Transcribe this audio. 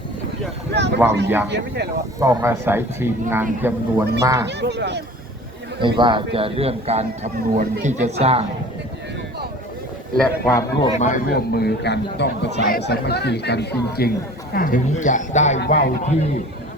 ว่าวยักษ์ต้องอาศัยทีมงานจำนวนมาก ไม่ว่าจะเรื่องการคำนวณที่จะสร้าง และความร่วมไม้ร่วมมือกันต้องประสานสามัคคีกันจริง ๆ ถึงจะได้ว่าวที่